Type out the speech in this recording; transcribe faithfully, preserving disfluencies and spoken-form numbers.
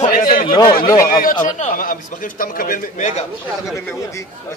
לא, לא. המסמכים שאתה מקבל, רגע, המסמכים שאתה מקבל מאודי.